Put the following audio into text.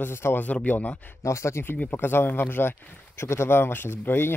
Została zrobiona. Na ostatnim filmie pokazałem Wam, że przygotowałem właśnie zbrojenie.